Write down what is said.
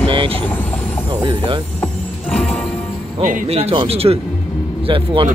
Mansion. Oh, here we go. Oh, many times two. Is that 400?